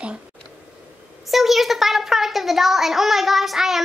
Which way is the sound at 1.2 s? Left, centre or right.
Centre.